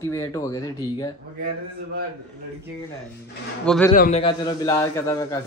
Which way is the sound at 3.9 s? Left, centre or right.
Left.